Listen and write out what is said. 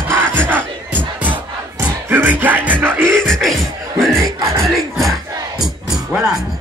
Fi we can you no easy me. We link on a link. Voilà.